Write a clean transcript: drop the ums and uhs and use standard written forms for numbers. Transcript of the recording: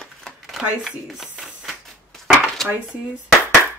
Pisces. Pisces.